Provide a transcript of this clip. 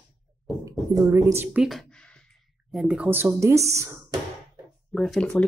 It will reach its peak, and because of this, Graafian follicle.